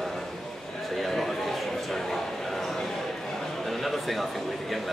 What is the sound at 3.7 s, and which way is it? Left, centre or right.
Speech, centre.